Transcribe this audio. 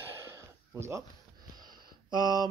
Was up.